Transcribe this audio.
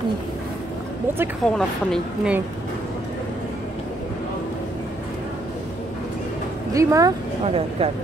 Niet. Moet ik gewoon nog van niet. Nee. Die maar? Oké, kijk.